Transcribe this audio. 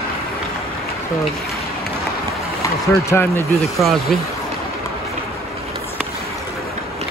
So the third time they do the Crosby.